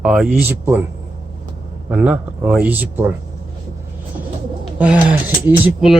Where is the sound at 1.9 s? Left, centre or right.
Centre.